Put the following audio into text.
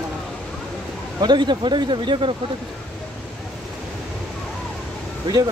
Photo खींचो, photo खींचो, video करो, फोटो खींचो, वीडियो।